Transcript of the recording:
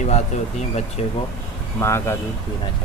बातें होती हैं, बच्चे को माँ का दूध पीना चाहिए।